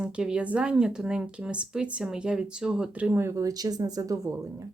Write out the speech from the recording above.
В'язання тоненькими спицями, я від цього отримую величезне задоволення.